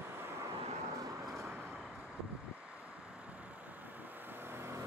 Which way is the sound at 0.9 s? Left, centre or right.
Right.